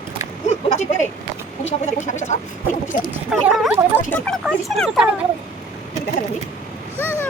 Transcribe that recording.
হ্যাঁ।